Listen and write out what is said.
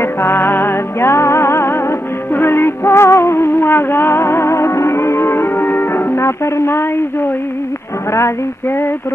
Χάδια, γλυκό μου αγάπη, να περνάει η ζωή βράδυ και πρωί.